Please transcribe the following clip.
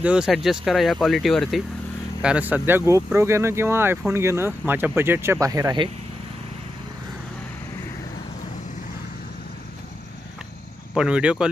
दिवस ॲडजस्ट करा या क्वालिटीवरती, कारण सध्या गोप्रो घेणं किंवा आयफोन घेणं माझ्या बजेटच्या बाहेर आहे. पण व्हिडिओ.